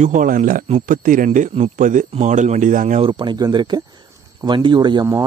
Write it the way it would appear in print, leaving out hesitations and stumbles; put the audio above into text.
New ஹாலாண்டில் 3230 model வண்டி தாங்க விற்பனைக்கு வந்திருக்கு. வண்டியுடைய